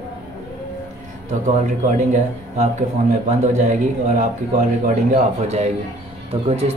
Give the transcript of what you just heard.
तो call recording है आपके फ़ोन में बंद हो जाएगी और आपकी call recording of हो जाएगी। तो कुछ इस